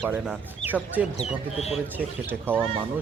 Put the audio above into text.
পারে না। সবচেয়ে ভোগান্তিতে পড়েছে খেটে খাওয়া মানুষ।